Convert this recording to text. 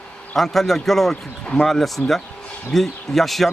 Antalya Gölova Mahallesi'nde bir yaşayan